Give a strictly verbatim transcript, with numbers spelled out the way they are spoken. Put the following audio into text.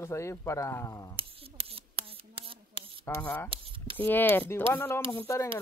Ahí para... Sí, porque para que no agarre fuego. Ajá. Cierto. Igual no lo vamos a juntar en el